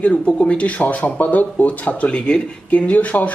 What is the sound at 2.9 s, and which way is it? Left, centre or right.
Speech, left.